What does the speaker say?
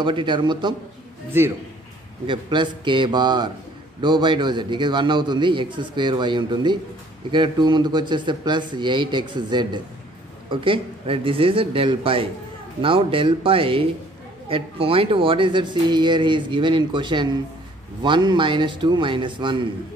కాబట్టి term మొత్తం 0. Okay, plus k bar do by do z, ఇక్కడ 1 అవుతుంది, X square why ఉంటుంది, ఇక్కడ 2 ముందుకు వచ్చేస్తే plus 8xz. Okay, right, this is del pi. Now del pi at point, what is that? See here, he is given in question 1 minus 2 minus 1.